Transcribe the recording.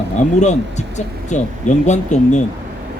아무런 직접적 연관도 없는.